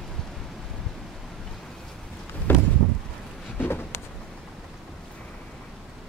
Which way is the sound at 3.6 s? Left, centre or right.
Left.